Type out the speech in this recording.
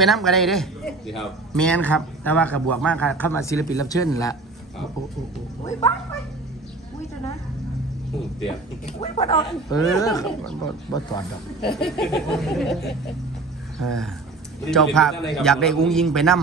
ไปนำก็ได้เด้ นี่ครับ แม่นครับ แต่ว่าก็บวกมากครับ เข้ามาศิลปินรับเชิญนั่นละ ครับ โอ้ โอ้ โอ้ อุ้ย บ้าไป อุ้ย เจ้านะ เตียง อุ้ย บ่ดอก เออ บ่ตอดดอก เออ เจ้าภาพอยากได้อุ๋งอิ๋งไปนำ